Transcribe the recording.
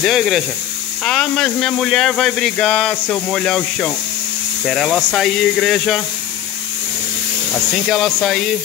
Entendeu, igreja? Ah, mas minha mulher vai brigar se eu molhar o chão. Espera ela sair, igreja. Assim que ela sair,